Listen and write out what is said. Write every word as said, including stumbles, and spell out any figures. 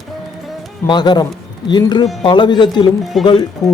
மகரம். இன்று பலவிதத்திலும் புகழ்.